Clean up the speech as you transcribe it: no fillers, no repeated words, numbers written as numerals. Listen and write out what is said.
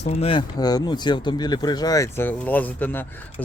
Основне, ну, ці автомобілі приїжджають, залазити на